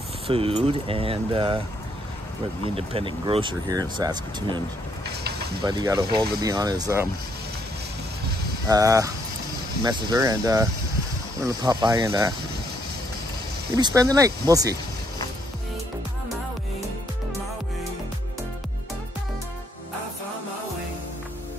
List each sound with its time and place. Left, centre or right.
0.3 s speech: centre
2.7 s speech: centre
8.6 s speech: centre
13.7 s speech: centre